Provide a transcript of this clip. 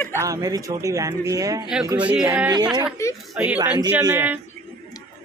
हाँ, मेरी छोटी बहन भी है, मेरी बड़ी बहन भी है और ये कंचन है।